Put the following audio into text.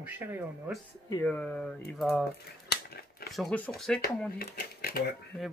En chair et en os. Et il va se ressourcer, comme on dit. Ouais. Mais